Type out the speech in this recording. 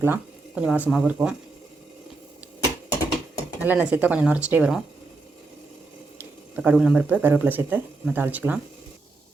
கொஞ்சம் வாசமாகவும் இருக்கும். நல்லெண்ணெய் சேர்த்தா கொஞ்சம் நுரைச்சிட்டே வரும். இப்போ கடுகு பருப்பு கருவேப்பிலை சேர்த்து நம்ம தாளிச்சிக்கலாம்.